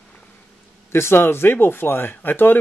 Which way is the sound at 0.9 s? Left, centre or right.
Left.